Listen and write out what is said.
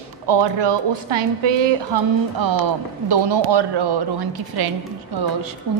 और उस टाइम पे हम दोनों और रोहन की फ्रेंड, उन।